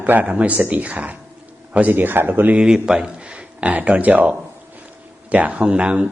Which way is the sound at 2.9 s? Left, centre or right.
Right.